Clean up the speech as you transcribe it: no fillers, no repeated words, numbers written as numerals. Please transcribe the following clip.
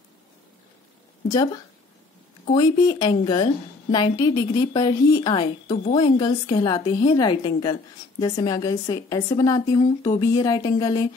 जब कोई भी एंगल 90 डिग्री पर ही आए तो वो एंगल्स कहलाते हैं राइट एंगल। जैसे मैं अगर इसे ऐसे बनाती हूँ तो भी ये राइट एंगल है।